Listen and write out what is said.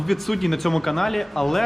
Відсутній на цьому каналі, але.